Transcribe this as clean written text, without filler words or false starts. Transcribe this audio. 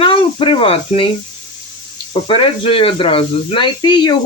Канал приватний. Попереджую одразу. Знайти його.